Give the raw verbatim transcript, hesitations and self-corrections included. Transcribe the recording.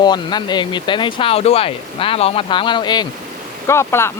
นนั่นเองมีเต็นท์ให้เช่าด้วยนะลองมาถามกันเอาเอง ก็ประ